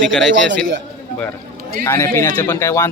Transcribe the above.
करायची असेल. बरं, खाण्यापिण्याचं पण काही वांधा.